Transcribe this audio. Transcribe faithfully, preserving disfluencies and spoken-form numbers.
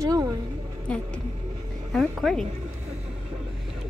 Doing? Nothing. I'm recording.